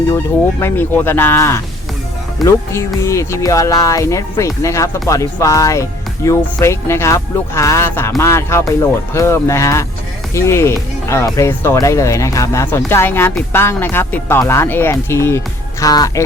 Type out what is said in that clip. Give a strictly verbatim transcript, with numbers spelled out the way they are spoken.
YouTube ไม่มีโฆษณา Look ที วี ทีวีออนไลน์ Netflix นะครับ Spotify YouFlix นะครับ ลูกค้าสามารถเข้าไปโหลดเพิ่มนะฮะ ที่เอ่อ Play Store ได้เลยนะครับนะ สนใจงานติดตั้งนะครับ ติดต่อร้าน เอ แอนด์ ที Car.